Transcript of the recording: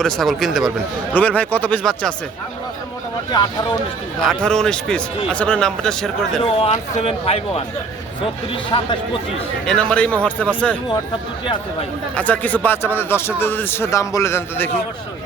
করে ছাগল কিনতে পারবেন। রুবেল ভাই, কত পিস বাচ্চা আছে? মোটামুটি 18-19 পিস। 18-19 পিস। আচ্ছা, আপনার নাম্বারটা শেয়ার করে দেন। 01751362725। এই নাম্বারে ইমো হোয়াটসঅ্যাপ আছে? হোয়াটসঅ্যাপ দুটি আছে ভাই। আচ্ছা, কিছু বাচ্চা আমাদের দর্শকদের উদ্দেশ্যে দাম বলে দেন তো দেখি। অবশ্যই।